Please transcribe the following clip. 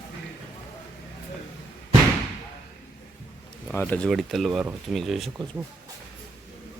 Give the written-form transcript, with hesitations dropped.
આ રજવાડી તલવારો તમે જોઈ શકો છો.